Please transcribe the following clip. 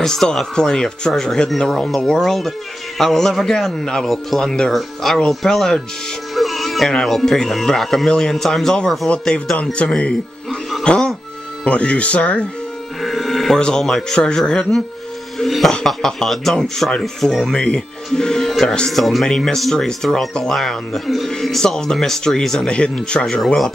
I still have plenty of treasure hidden around the world. I will live again, I will plunder, I will pillage, and I will pay them back a million times over for what they've done to me. Huh? What did you say? Where's all my treasure hidden? Ha ha ha ha, don't try to fool me. There are still many mysteries throughout the land. Solve the mysteries and the hidden treasure will